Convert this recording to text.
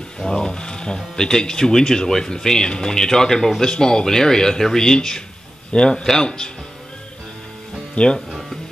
Oh, okay. They take 2 inches away from the fan. When you're talking about this small of an area, every inch counts. Yeah.